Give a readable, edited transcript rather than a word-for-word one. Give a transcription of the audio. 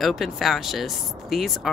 Open fascists. These